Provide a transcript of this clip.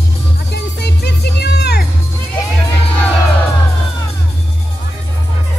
I can say Pit Señor!